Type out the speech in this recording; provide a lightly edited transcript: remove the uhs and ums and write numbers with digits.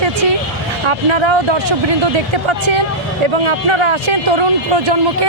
এসেছি, আপনারাও দর্শকবৃন্দ দেখতে পাচ্ছেন এবং আপনারা আসেন তরুণ প্রজন্মকে।